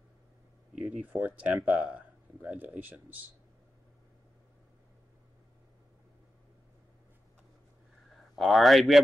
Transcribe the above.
Beauty for Tampa. Congratulations. All right, we have